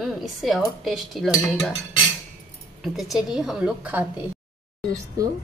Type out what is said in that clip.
इससे और टेस्टी लगेगा। तो चलिए हम लोग खाते हैं दोस्तों।